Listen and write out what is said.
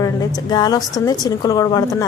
గాలి వస్తుంది, చినుకులు కూడా పడుతున్నాయి.